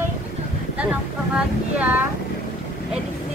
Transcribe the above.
Kita nongkrong lagi ya. Edisi.